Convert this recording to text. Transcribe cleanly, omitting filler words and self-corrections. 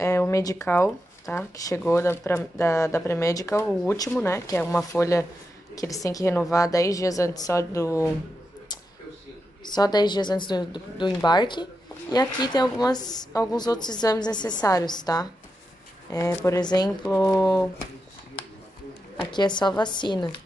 É o medical, tá? Que chegou da Premedical, o último, né? Que é uma folha que eles têm que renovar 10 dias antes só 10 dias antes do embarque. E aqui tem alguns outros exames necessários, tá? Por exemplo, aqui é só vacina.